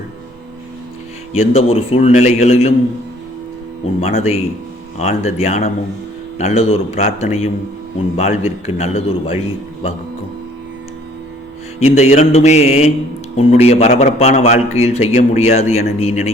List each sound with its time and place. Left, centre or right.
1.3 s a man's voice: left
4.0 s a man's voice: left
11.8 s a man's voice: left